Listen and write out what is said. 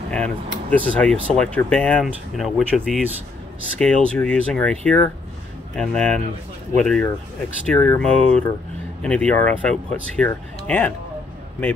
And this is how you select your band, you know, which of these scales you're using right here, and then whether you're exterior mode or any of the RF outputs here. And may